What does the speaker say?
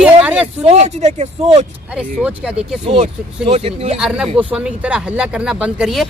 अरे सोच देखिए, सोच। अरे सोच क्या देखिए, सुनिए, ये अर्नब गोस्वामी की तरह हल्ला करना बंद करिए।